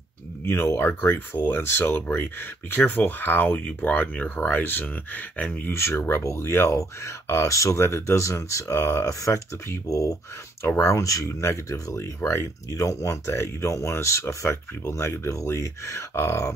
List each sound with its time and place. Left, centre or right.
0.5 s speech: left
5.7 s speech: left
10.6 s speech: left